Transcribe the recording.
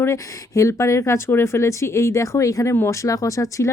হেল্পারের কাজ করে ফেলেছি। এই দেখো এখানে মশলা কষাচ্ছিলাম।